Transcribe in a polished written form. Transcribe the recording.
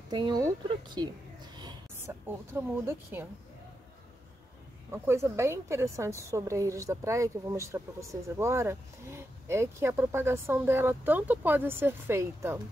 Tem outro aqui. Essa outra muda aqui, ó. Uma coisa bem interessante sobre a íris da praia, que eu vou mostrar pra vocês agora, é que a propagação dela tanto pode ser feita